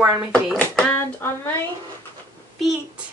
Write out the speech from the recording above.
On my face and on my feet.